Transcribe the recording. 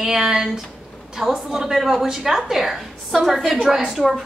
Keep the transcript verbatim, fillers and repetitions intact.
And tell us a little bit about what you got there. Some of the drugstore